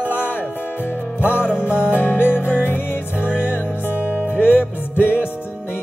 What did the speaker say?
Life, part of my memories, friends. It was destiny.